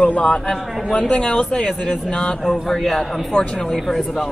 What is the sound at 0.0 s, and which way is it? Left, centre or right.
A man's voice, left.